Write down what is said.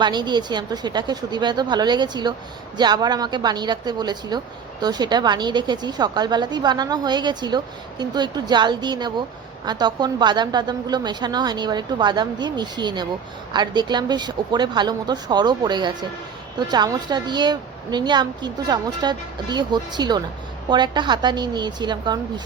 বানিয়ে দিয়েছিলাম। তো সেটাকে সুদীপা এত ভালো লেগেছিলো যে আবার আমাকে বানিয়ে রাখতে বলেছিল। তো সেটা বানিয়ে রেখেছি। সকালবেলাতেই বানানো হয়ে গেছিলো, কিন্তু একটু জাল দিয়ে নেব। আর তখন বাদাম টাদামগুলো মেশানো হয়নি, এবার একটু বাদাম দিয়ে মিশিয়ে নেব। আর দেখলাম বেশ ওপরে ভালো মতো সরও পড়ে গেছে। তো চামচটা দিয়ে নিলাম, কিন্তু চামচটা দিয়ে হচ্ছিল না। পরে একটা হাতা নিয়ে নিয়েছিলাম, কারণ।